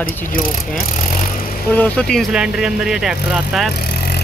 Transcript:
सारी चीज़ें ओके हैं। और दोस्तों 3 सिलेंडर के अंदर ये ट्रैक्टर आता है।